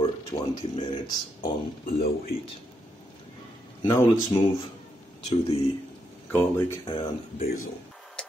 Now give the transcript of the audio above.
20 minutes on low heat. Now let's move to the garlic and basil.